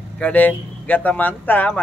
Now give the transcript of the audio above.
కడే గతమంతా.